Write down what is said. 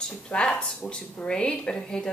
To plait or to braid, but her hair does.